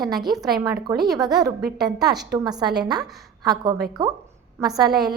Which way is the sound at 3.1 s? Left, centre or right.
Centre.